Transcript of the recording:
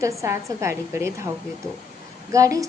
तसाच गाडीकडे धाव घेतो. गाडी.